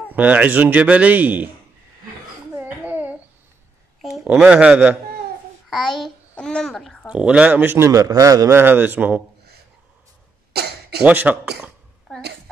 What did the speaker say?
ماعز جبلي. وما هذا؟ هاي النمر. ولا مش نمر، هذا ما هذا اسمه؟ وشق.